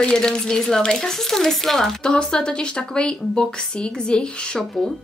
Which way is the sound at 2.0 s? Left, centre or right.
Centre.